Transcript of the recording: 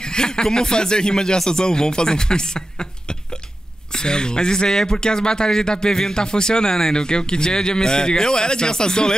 Como fazer rima de gastação? Vamos fazer um curso. Cê é louco. Mas isso aí é porque as batalhas de Itapevi não tá funcionando ainda. Porque o que tinha de MC de gastação. Eu era de gastação, lembra?